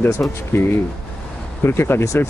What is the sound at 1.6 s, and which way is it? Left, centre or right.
Speech, left.